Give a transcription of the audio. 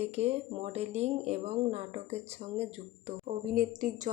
থেকে মডেলিং এবং নাটকের সঙ্গে যুক্ত। অভিনেত্রীর।